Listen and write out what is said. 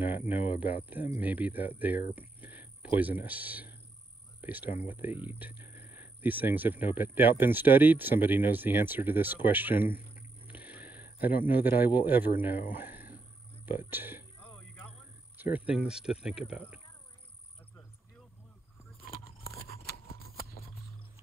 Not know about them. Maybe that they are poisonous based on what they eat. These things have no doubt been studied. Somebody knows the answer to this question. I don't know that I will ever know, but there are things to think about.